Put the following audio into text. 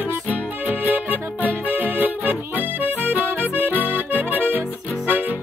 Sur, que hasta parecen bonitas todas mis palabras sucias.